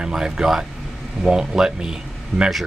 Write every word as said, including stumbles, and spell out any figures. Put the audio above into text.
I've got won't let me measure.